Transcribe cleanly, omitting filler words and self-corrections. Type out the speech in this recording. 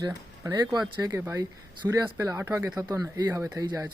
છે. પણ એક વાત છે કે ભાઈ, સૂર્યાસ્ત પહેલાં 8 વાગે થતો ને એ હવે થઈ જાય છે.